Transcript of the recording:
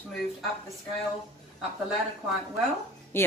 Moved up the scale, up the ladder quite well.